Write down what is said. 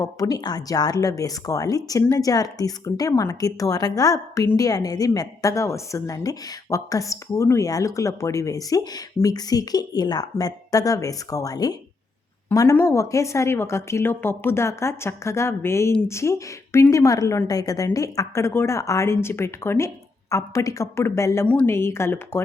పప్పుని ఆ జార్లో వేసుకోవాలి. చిన్న జార్ తీసుకుంటే మనకి త్వరగా పిండి అనేది మెత్తగా వస్తుందండి. ఒక్క స్పూను యాలకుల పొడి వేసి మిక్సీకి ఇలా మెత్తగా వేసుకోవాలి. మనము ఒకేసారి 1 కిలో పప్పు దాకా చక్కగా వేయించి పిండి మరలు ఉంటాయి కదండి, అక్కడ కూడా ఆడించి పెట్టుకొని అప్పటికప్పుడు బెల్లము నెయ్యి కలుపుకొని.